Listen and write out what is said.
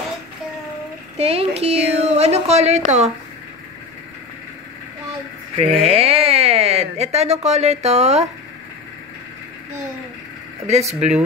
Thank you. Anong color to? Red. Ito, anong color to? That's blue.